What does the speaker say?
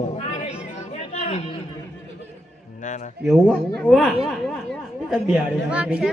આ રહી, લેતા રહો. ના ના. એવું હોય? વાહ. એ તો બિહારી.